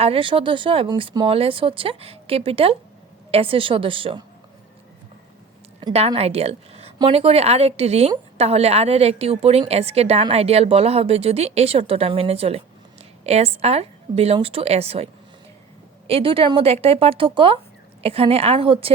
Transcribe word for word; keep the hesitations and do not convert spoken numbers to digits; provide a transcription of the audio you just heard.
আর এর সদস্য এবং স্মল এস হচ্ছে ক্যাপিটাল এস এর সদস্য। ডান আইডিয়াল। মনে করি আর একটি রিং, তাহলে আর এর একটি উপরিং এসকে ডান আইডিয়াল বলা হবে যদি এই শর্তটা মেনে চলে, S R belongs to S হয়। এই দুইটার মধ্যে একটাই পার্থক্য, এখানে আর হচ্ছে।